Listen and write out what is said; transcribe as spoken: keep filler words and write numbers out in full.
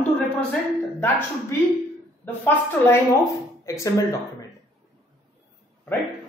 To represent, that should be the first line of X M L document, right?